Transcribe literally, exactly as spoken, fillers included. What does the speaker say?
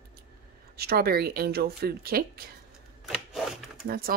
Strawberry angel food cake. And that's all.